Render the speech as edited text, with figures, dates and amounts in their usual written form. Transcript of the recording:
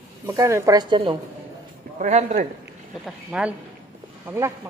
Magkano yung price dyan, no? 300. Puta, mahal. Wag na.